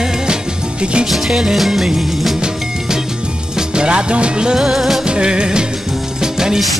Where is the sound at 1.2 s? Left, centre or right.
Centre.